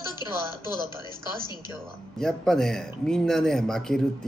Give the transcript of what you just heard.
時はどうだったんですか、心境は。やっぱね、みんなね、負けるって。